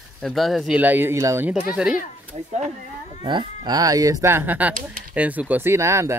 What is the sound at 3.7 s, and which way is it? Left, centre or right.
Speech, right.